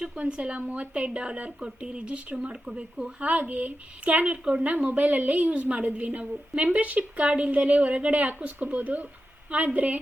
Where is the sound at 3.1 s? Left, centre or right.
Right.